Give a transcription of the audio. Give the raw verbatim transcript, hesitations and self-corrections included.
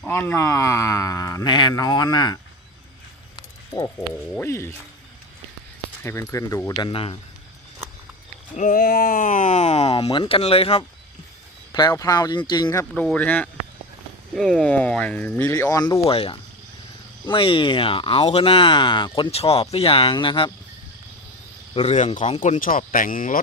อ๋อน่าแน่นอนน่ะ โอ้โห ให้เพื่อนๆดูด้านหน้า โอ้ เหมือนกันเลยครับ แพรวๆจริง ๆ ครับดูดิฮะ โอ้ย มีลีออนด้วยอ่ะ ไม่เอาเถอะหน้า คนชอบสักอย่างนะครับ เรื่องของคนชอบแต่งรถ